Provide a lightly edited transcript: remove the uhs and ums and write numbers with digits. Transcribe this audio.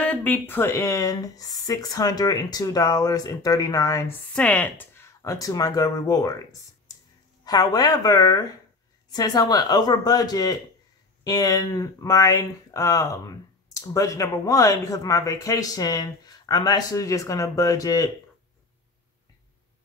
Be putting $602.39 onto my Go Rewards. However, since I went over budget in my budget number one because of my vacation, I'm actually just going to budget